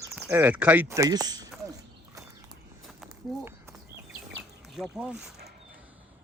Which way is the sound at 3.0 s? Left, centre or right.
Centre.